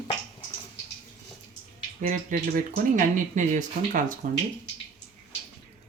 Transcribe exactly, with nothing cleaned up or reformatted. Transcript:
వేరే ప్లేట్లు పెట్టుకొని ఇంక అన్నిటినే చేసుకొని కాల్చుకోండి.